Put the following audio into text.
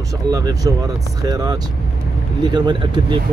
ان شاء الله غير في جوهره الصخيرات اللي كنبغي ناكد لكم.